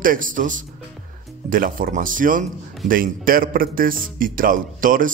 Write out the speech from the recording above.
Textos de la formación de intérpretes y traductores.